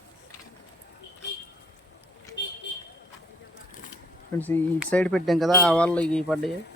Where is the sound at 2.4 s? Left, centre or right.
Left.